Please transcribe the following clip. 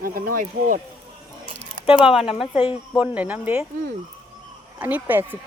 มันก็น้อยโพด แต่ว่าวันนั้นมันใส่ปนได้นำเด้ อืม อันนี้80